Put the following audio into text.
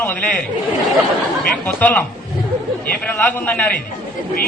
వదిలేయరు. మేము కొత్త వాళ్ళం, ఏప్రిల్ దాకా ఉందన్నారు. ఇది.